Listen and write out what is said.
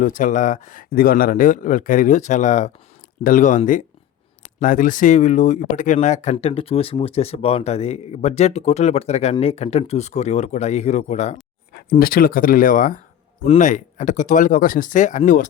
చాలా ఇదిగా ఉన్నారండి. వీళ్ళ కెరీర్ చాలా డల్గా ఉంది. నాకు తెలిసి వీళ్ళు ఇప్పటికైనా కంటెంట్ చూసి మూసేస్తే బాగుంటుంది. బడ్జెట్ కోట్లు పెడతారు కానీ కంటెంట్ చూసుకోరు ఎవరు కూడా, ఏ హీరో కూడా. ఇండస్ట్రీలో కథలు లేవా? ఉన్నాయి. అంటే కొత్త వాళ్ళకి అవకాశం ఇస్తే అన్నీ వస్తాయి.